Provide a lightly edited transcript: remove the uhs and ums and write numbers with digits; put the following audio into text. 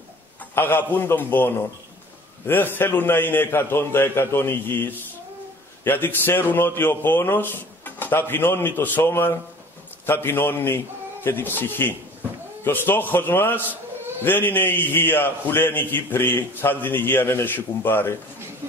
Αγαπούν τον πόνο. Δεν θέλουν να είναι 100% υγιείς, γιατί ξέρουν ότι ο πόνος ταπεινώνει το σώμα, ταπεινώνει και την ψυχή. Και ο στόχος μας δεν είναι η υγεία που λένε οι Κύπροι, σαν την υγεία να είναι κουμπάρε.